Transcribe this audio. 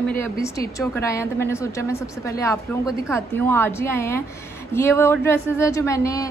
मेरे अभी स्टिच होकर आए हैं, तो मैंने सोचा मैं सबसे पहले आप लोगों को दिखाती हूँ। आज ही आए हैं। ये वो ड्रेसेस है जो मैंने।